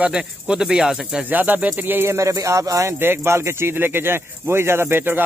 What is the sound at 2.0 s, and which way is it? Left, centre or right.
Speech, right.